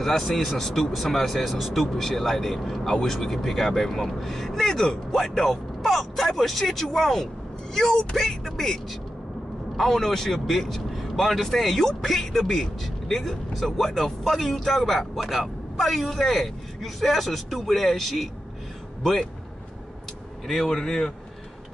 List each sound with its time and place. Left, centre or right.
0.0 s speech: centre
9.8 s a man's voice: centre
20.4 s a man's voice: centre